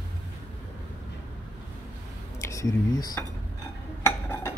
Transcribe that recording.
Сервиз.